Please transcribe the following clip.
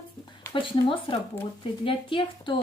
Почнемо з роботи. Для тих, хто